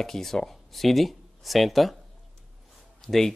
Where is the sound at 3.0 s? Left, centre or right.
Centre.